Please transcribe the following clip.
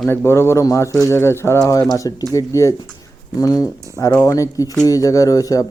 অনেক বড় বড় মাছ ওই জায়গায় ছাড়া হয় মাছের টিকিট দিয়ে। আরো অনেক কিছুই এই জায়গায় রয়েছে।